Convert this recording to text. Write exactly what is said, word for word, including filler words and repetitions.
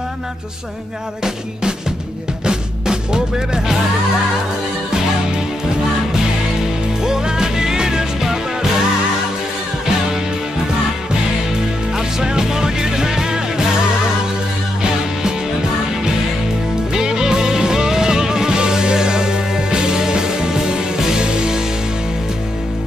Not to sing out of key. Yeah. Oh, baby, I get by. All I need is my buddy. I say I'm gonna get high with her. Oh, yeah.